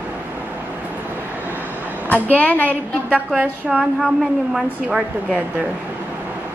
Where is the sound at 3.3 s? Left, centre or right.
Centre.